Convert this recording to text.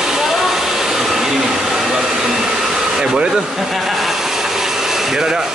Gini nih, gua segini. Boleh tuh. Biar ada.